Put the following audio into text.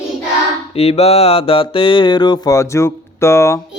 ইবাদতের উপযুক্ত।